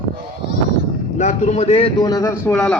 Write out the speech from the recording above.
लातूरमध्ये 2016ला.